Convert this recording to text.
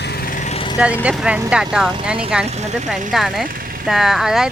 ഇതതിന്റെ ഫ്രണ്ടാട്ടോ, ഞാൻ ഈ കാണിക്കുന്നത് ഫ്രണ്ടാണ്. അതായത്.